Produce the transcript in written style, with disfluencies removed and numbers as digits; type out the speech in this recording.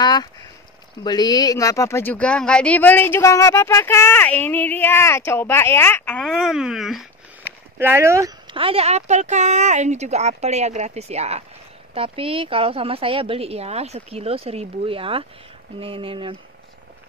Beli nggak apa-apa juga, nggak dibeli juga nggak apa-apa, Kak. Ini dia, coba ya. Lalu ada apel, Kak. Ini juga apel ya, gratis ya. Tapi kalau sama saya beli ya, sekilo 1000 ya. Ini.